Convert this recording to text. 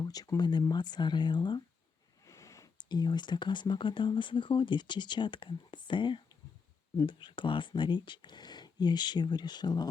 У мене моцарелла. І ось така смакота у нас виходить, дівчатка. Це дуже класна річ. Я ще вирішила.